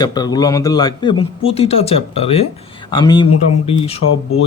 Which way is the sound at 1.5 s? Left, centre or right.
Left.